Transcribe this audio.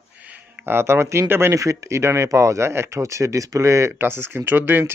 তার মানে তিনটা বেনিফিট ইডানে পাওয়া যায়। একটা হচ্ছে display touch screen 14 ইঞ্চি।